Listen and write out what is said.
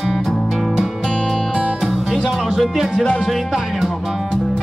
音响老师，电吉他的声音大一点好吗？